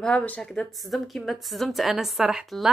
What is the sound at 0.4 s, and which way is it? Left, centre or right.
A woman's voice, centre.